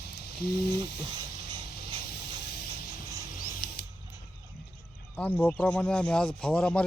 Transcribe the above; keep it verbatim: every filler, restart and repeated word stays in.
की अनुभवाप्रमाणे आम्ही आज फवारा मार.